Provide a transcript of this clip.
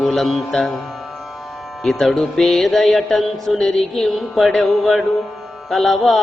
ములంత ఇతడు పేదయటంచు నెరిగింపడెవ్వడు కలవా.